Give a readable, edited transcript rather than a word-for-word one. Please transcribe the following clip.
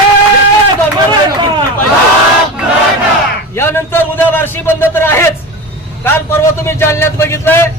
याची सुद्धा नोंद घेतली पाहिजे. यानंतर उद्या बार्शी बंद तर आहेच. काल परवा तुम्ही जालन्यात बघितलंय.